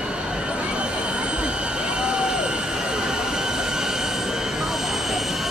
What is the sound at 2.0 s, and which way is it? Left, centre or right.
Vehicle, centre.